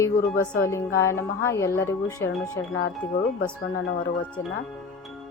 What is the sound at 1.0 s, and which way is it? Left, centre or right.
Speech, centre.